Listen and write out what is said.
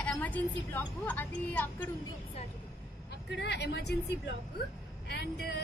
Emergency black అది అక్కడ ఉంది ఒకసారి, అక్కడ emergency black. And.